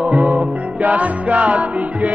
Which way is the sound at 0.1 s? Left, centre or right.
Right.